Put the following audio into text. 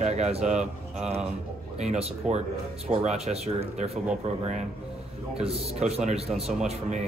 Chat guys up, and, you know, support Rochester, their football program, because Coach Leonard's done so much for me.